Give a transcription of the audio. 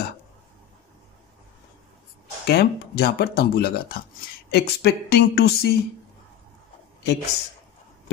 Camp जहां पर तंबू लगा था। Expecting to see,